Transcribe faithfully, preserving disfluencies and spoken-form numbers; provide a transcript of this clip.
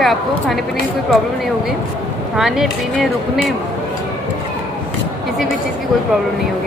आपको खाने पीने की कोई प्रॉब्लम नहीं होगी, खाने पीने रुकने किसी भी चीज़ की कोई प्रॉब्लम नहीं होगी।